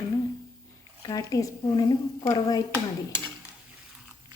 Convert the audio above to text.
കാ ടീസ്പൂണിന് കുറവായിട്ട് മതി.